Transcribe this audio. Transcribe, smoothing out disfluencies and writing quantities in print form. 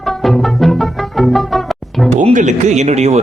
உங்களுக்கு என்னுடைய ஒரு